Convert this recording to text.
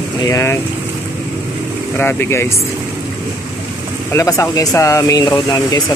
Ayan. Grabe guys. Palabas ako guys sa main road namin guys, sa